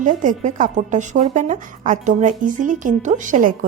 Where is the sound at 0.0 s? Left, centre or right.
Right.